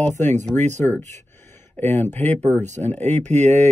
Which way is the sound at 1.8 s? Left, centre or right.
Left.